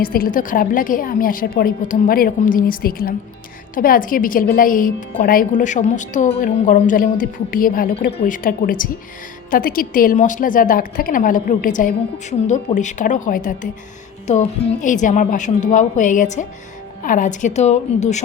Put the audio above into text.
দেখলে তো খারাপ লাগে। আমি আসার পরেই প্রথমবার এরকম জিনিস দেখলাম। তবে আজকে বিকেলবেলায় এই কড়াইগুলো সমস্ত এরকম গরম জলের মধ্যে ফুটিয়ে ভালো করে পরিষ্কার করেছি। তাতে কি তেল মশলা যা দাগ থাকে না ভালো করে উঠে যায় এবং খুব সুন্দর পরিষ্কারও হয় তাতে। তো এই যে আমার বাসন ধোয়াও হয়ে গেছে। আর আজকে তো দু।